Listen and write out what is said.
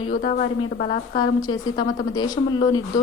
యూదావారి మీద బలాత్కారము చేసి తమ తమ దేశములలో.